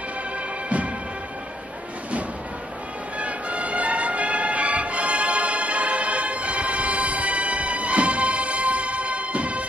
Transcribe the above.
(no speech)